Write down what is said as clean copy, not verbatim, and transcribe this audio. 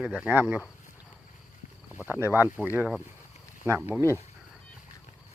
ก็อยากงามอยู่ บ่ทันได้หว่านปุ๋ยเลยครับ น้ำบ่มี